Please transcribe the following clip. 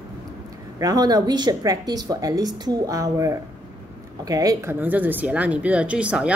然后呢，we should practice for at least 2 hour。OK，可能这样子写啦，你比如最少要。